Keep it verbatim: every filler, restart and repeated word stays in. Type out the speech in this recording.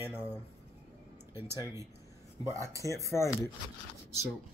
And uh, and tangy, but I can't find it. So.